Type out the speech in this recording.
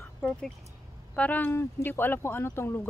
Perfect. Parang hindi ko alam kung ano tong lugar.